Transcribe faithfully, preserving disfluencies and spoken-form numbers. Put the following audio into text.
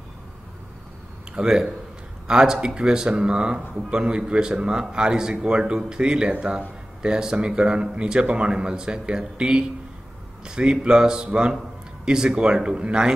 હવે આ જ ઇક્વેશનમાં ઉપરનું ઇક્વેશનમાં R is equal to three લેતા તે સમીકરણ નીચે પ્રમાણે મળશે કે T three plus one is equal to nine.